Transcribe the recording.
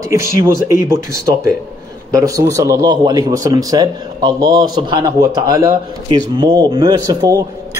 If she was able to stop it? The Rasul sallallahu alaihi wasallam said, Allah subhanahu wa ta'ala is more merciful to